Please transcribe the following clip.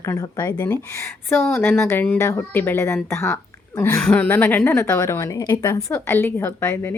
ಕರ್ಕೊಂಡು ಹೋಗ್ತಾ ಇದ್ದೇನೆ. ಸೊ ನನ್ನ ಗಂಡ ಹುಟ್ಟಿ ಬೆಳೆದಂತಹ ನನ್ನ ಗಂಡನ ತವರು ಮನೆ, ಆಯಿತಾ? ಸೊ ಅಲ್ಲಿಗೆ ಹೋಗ್ತಾ ಇದ್ದೇನೆ.